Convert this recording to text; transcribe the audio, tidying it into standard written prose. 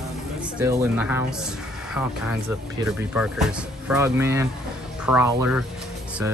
Still in the house. All kinds of Peter B. Parker's Frogman, Prowler. So.